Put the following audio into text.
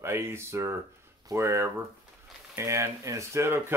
Ace or wherever. And instead of